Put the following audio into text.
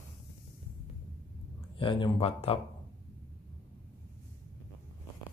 Yan yung bathtub.